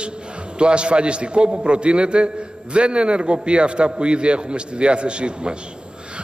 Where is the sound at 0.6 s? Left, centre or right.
Right.